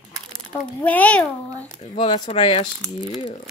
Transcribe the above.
But where? Well, that's what I asked you.